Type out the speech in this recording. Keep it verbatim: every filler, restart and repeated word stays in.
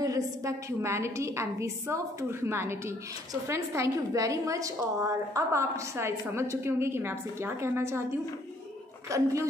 Respect humanity and we serve to humanity. So friends, thank you very much. और अब आप शायद समझ चुके होंगे कि मैं आपसे क्या कहना चाहती हूँ। कंक्लूजन।